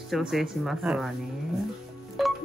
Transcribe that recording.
調整しますわね。